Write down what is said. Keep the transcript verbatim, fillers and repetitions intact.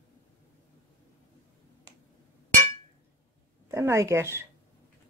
Then I get